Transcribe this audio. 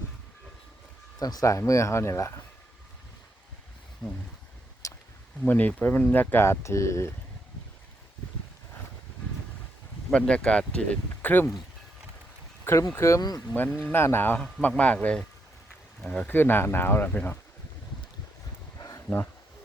ทางซ้ายมือเฮานี่ล่ะ มื้อนี้เป็นบรรยากาศที่ครึ้มครึ้มครึ้มเหมือนหน้าหนาวมาก ๆ เลย ก็คือหน้าหนาวล่ะพี่น้อง เนาะ